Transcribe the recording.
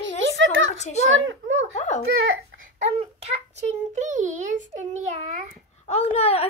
You forgot one more. Oh. The catching these in the air. Oh no, I